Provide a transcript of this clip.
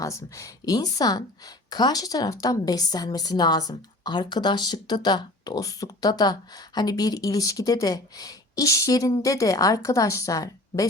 Lazım. İnsan karşı taraftan beslenmesi lazım. Arkadaşlıkta da, dostlukta da, hani bir ilişkide de, iş yerinde de arkadaşlar.